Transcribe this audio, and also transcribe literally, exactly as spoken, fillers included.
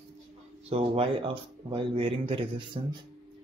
So why of while varying the resistance,